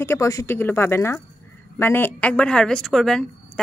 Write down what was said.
থেকে 65 কিলো পাবেন না, মানে একবার হারভেস্ট করবেন।